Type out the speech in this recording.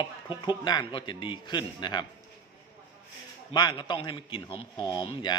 ทุกๆด้านก็จะดีขึ้นนะครับ บ้านก็ต้องให้มันกลิ่นหอมๆอย่า